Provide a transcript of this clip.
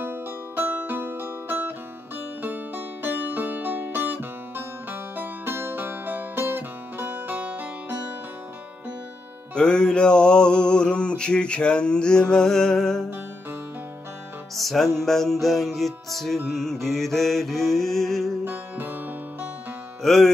Öyle ağırım ki kendime, sen benden gittin gideli. Öyle.